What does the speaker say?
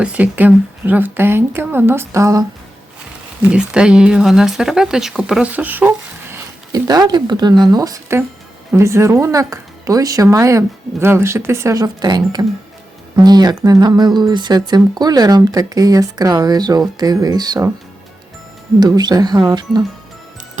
Ось яким жовтеньким воно стало. Дістаю його на серветочку, просушу і далі буду наносити візерунок той, що має залишитися жовтеньким. Ніяк не намилуюся цим кольором, такий яскравий жовтий вийшов. Дуже гарно.